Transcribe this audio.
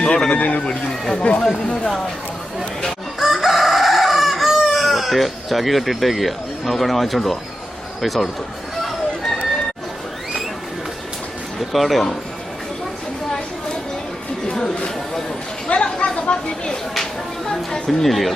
പട്ടിയെ ചാക്കി കെട്ടിയിട്ടേക്കുക, നമുക്കാണെങ്കിൽ വാങ്ങിച്ചോണ്ട് പോവാം, പൈസ കൊടുത്ത്. ഇത് കടയാണ്. കുഞ്ഞെലികൾ.